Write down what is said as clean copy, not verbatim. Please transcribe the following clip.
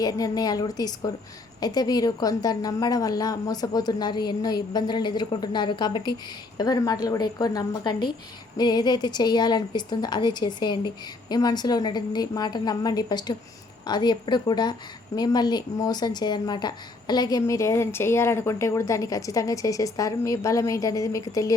ఏ నిర్ణయాలు కూడా తీసుకోరు. అయితే వీరు కొంత నమ్మడం వల్ల మోసపోతున్నారు, ఎన్నో ఇబ్బందులను ఎదుర్కొంటున్నారు. కాబట్టి ఎవరి మాటలు కూడా ఎక్కువ నమ్మకండి. మీరు ఏదైతే చేయాలనిపిస్తుందో అదే చేసేయండి. మీ మనసులో ఉన్నటువంటి మాట నమ్మండి ఫస్ట్. అది ఎప్పుడు కూడా మిమ్మల్ని మోసం చేయదన్నమాట. అలాగే మీరు ఏదైనా చేయాలనుకుంటే కూడా దాన్ని ఖచ్చితంగా చేసేస్తారు. మీ బలం ఏంటనేది మీకు తెలియదు.